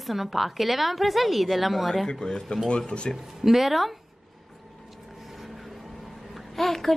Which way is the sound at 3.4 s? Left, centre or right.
Centre.